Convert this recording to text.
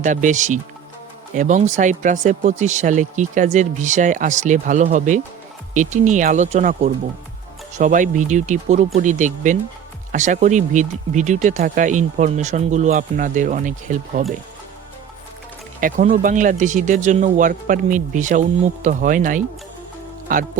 বেশি এবং সাইপ্রাসে 25 সালে কী কাজের ভিসায় আসলে ভালো হবে, এটি নিয়ে আলোচনা করব। সবাই ভিডিওটি পুরোপুরি দেখবেন। আশা করি ভিডিওতে থাকা ইনফরমেশনগুলো আপনাদের অনেক হেল্প হবে। এখনও বাংলাদেশিদের জন্য work permit visa উন্মুক্ত হয় নাই। আর।